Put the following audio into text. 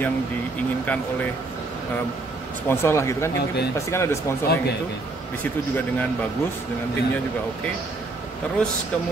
Yang diinginkan oleh sponsor lah gitu kan. Pasti kan ada sponsor yang itu. Di situ juga dengan bagus, dengan timnya juga oke. Terus kemudian.